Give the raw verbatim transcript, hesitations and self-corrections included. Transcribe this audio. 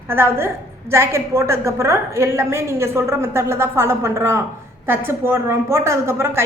அதாவது ஜாக்கெட் போட்டதுக்கப்புறம் எல்லாமே நீங்கள் சொல்கிற மெத்தடில் தான் ஃபாலோ பண்ணுறோம், தச்சு போடுறோம். போட்டதுக்கப்புறம் கை.